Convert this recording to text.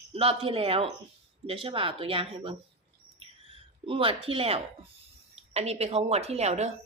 รอบที่แล้ว เดี๋ยวฉบาเอาตัวอย่างให้เบิ่ง งวดที่แล้ว อันนี้เป็นของงวดที่แล้วเด้อ